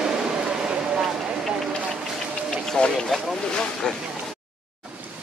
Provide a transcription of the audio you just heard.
សខ្ញុំដែរក្រុមនេះ។